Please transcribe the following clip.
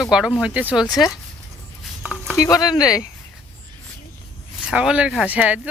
গরম হইতে চলছে। কি করেন রে? ছাগলের ঘাস। হ্যাঁ।